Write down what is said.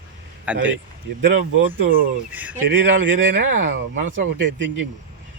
అంతే. ఇద్దరు బోత్ శరీరాలు వేరైనా మనసు ఒకటే, థింకింగ్.